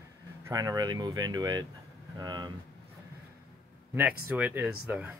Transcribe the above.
Trying to really move into it. Next to it is the